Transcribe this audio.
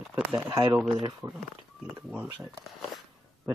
Put that hide over there for him to be the warm side. But